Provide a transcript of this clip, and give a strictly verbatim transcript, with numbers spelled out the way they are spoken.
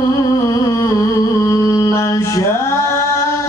نشاء.